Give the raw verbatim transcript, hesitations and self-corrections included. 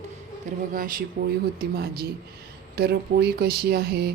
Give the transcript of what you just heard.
तर बघा, अशी पोळी होती माझी. तर पोळी कशी आहे?